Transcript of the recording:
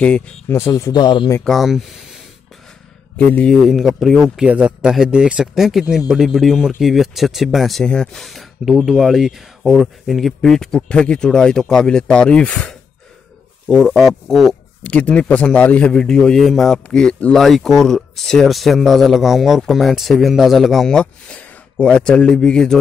के नस्ल सुधार में काम के लिए इनका प्रयोग किया जाता है। देख सकते हैं कितनी बड़ी बड़ी उम्र की भी अच्छी अच्छी भैंसें हैं दूध वाली, और इनकी पीठ पुट्ठे की चौड़ाई तो काबिल तारीफ। और आपको कितनी पसंद आ रही है वीडियो, ये मैं आपकी लाइक और शेयर से अंदाज़ा लगाऊंगा और कमेंट से भी अंदाज़ा लगाऊंगा। वो HLDB की जो।